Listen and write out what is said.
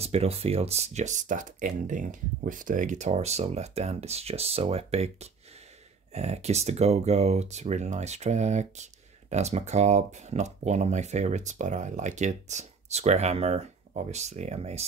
Spitalfields, just that ending with the guitar solo at the end is just so epic. Kiss the Go-Goat, really nice track. Dance Macabre, not one of my favorites, but I like it. Square Hammer, obviously amazing.